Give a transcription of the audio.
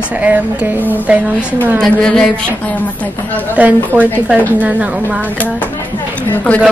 Sa MK, hinintay namin si Mami. Nagla-live siya kaya matagal. 10:45 na ng umaga. Hanggang